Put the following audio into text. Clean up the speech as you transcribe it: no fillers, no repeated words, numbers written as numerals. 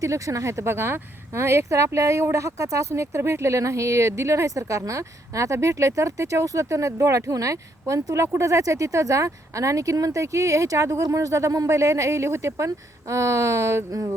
ती लक्षणं आहेत बघा. एकतर आपल्या एवढ्या हक्काचं असून एकतर भेटलेलं नाही, दिलं नाही सरकारनं, आणि आता भेटलंय तर त्याच्यावर सुद्धा त्यानं डोळा ठेवून आहे. पण तुला कुठं जायचं आहे तिथं जा. आणि आणखीन म्हणतंय की ह्याच्या अगोदर मनोज दादा मुंबईला येले होते, पण.